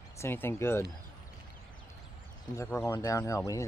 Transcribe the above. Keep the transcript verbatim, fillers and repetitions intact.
See anything good. Seems like we're going downhill. We need